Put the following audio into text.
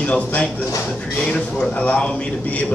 Thank the Creator for allowing me to be able.